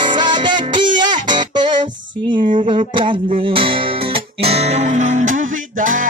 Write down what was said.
Saber que é possível pra Deus, então não duvida.